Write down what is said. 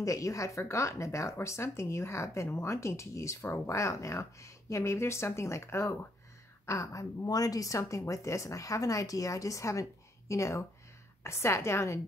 That you had forgotten about or something you have been wanting to use for a while now. Yeah, maybe there's something like, oh, I want to do something with this and I have an idea. I just haven't, you know, sat down and